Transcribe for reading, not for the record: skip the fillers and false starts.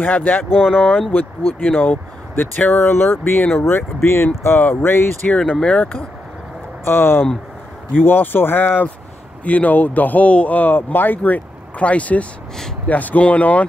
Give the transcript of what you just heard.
Have that going on with the terror alert being raised here in America. You also have, you know, the whole migrant crisis that's going on.